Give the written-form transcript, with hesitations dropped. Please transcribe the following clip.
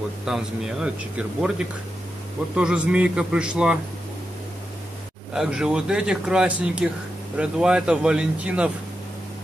Вот там змея, ну, это чекербордик. Вот тоже змейка пришла. Также вот этих красненьких Red White, Валентинов.